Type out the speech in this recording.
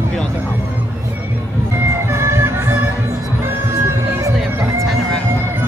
Could easily have got a tenner out of